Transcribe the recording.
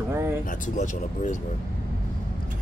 Room. Not too much on the Brisbane.